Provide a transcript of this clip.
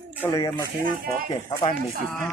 ก็เลยมาซื้อของแจกชาวบ้านหมู่ 10